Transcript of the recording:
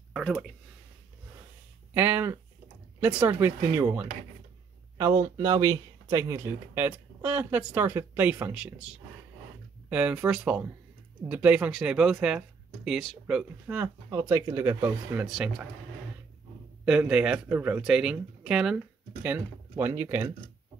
Out of the way. And let's start with the newer one. I will now be taking a look at, well, let's start with play functions. First of all, the play function they both have is, I'll take a look at both of them at the same time. They have a rotating cannon and one you can